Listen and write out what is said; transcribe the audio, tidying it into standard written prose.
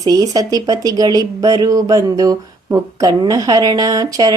ಸತಿಪತಿಗಳಿಬ್ಬರೂ ಬಂದು ಮುಕ್ಕಣ್ಣ ಹರಣ.